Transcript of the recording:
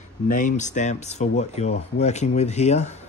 Name stamps for what you're working with here.